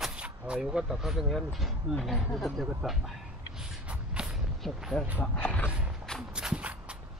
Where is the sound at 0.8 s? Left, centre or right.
Centre.